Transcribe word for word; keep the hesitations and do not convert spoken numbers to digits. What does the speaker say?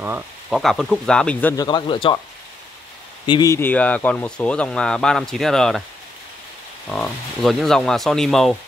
Đó, có cả phân khúc giá bình dân cho các bác lựa chọn. ti vi thì còn một số dòng ba năm chín R này. Đó, rồi những dòng Sony màu.